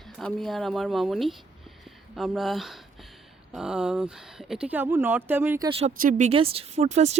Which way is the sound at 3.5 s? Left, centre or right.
Centre.